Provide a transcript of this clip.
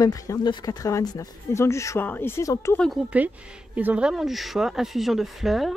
Même prix, hein, 9,99. Ils ont du choix. Hein. Ici, ils ont tout regroupé. Ils ont vraiment du choix. Infusion de fleurs.